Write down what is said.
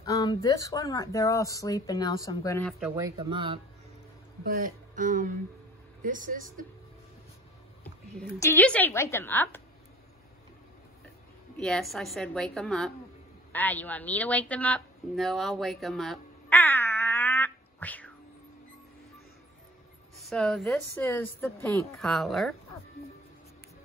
This one, they're all sleeping now, so I'm going to have to wake them up. But this is the... Did you say wake them up? Yes, I said wake them up. You want me to wake them up? No, I'll wake them up. Ah! So this is the pink collar.